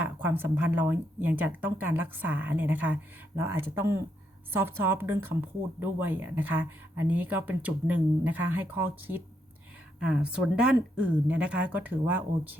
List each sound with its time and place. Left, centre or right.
0.0 s speech: centre